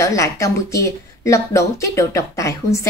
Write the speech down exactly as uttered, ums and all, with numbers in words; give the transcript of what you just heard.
Trở lại Campuchia, lật đổ chế độ độc tài Hun Sen.